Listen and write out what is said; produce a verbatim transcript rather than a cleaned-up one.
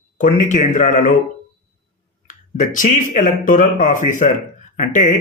కొన్ని కేంద్రాలలో the chief electoral officer అంటే.